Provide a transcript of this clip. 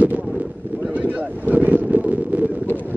Let me get.